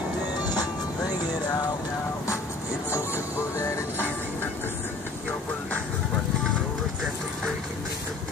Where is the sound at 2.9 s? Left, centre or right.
Left.